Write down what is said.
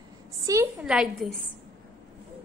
See, like this.